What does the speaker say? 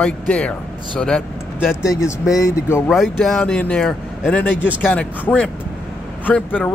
Right there. So that thing is made to go right down in there, and then they just kind of crimp it around.